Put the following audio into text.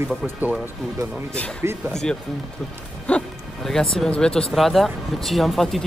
Arriva a quest'ora, scusa, non mica capita. Sì, appunto. Ragazzi, abbiamo sbagliato strada, ci siamo fatti.